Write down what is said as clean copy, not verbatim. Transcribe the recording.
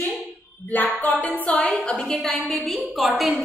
Black cotton soil, अभी के time पे भी कॉटन।